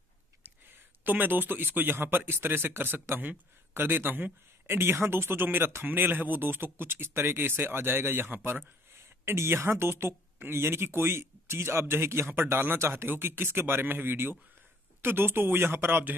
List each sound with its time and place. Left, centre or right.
1.0 s speech: right